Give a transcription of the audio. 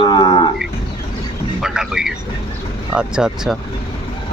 Contact হয়ে গেছে। আচ্ছা আচ্ছা।